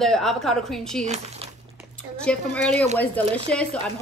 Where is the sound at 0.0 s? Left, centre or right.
Centre.